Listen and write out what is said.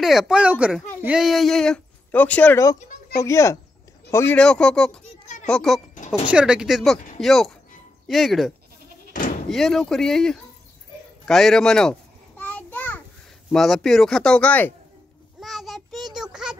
इकडे पळ लवकर, ये ये ये ये. ओक शर्ट ओक होक ये, हो इकडे, okay okay okay होक होक होक शर्ट किती आहेत बघ, ये ओक, ये इकडं, ये लवकर, ये ये. काय रे म्हणाव, माझा पेरू खाताव काय? माझा पेरू.